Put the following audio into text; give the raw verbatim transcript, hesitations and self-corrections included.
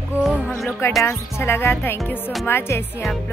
को हम लोग का डांस अच्छा लगा, thank you so much. ऐसे आप लोग।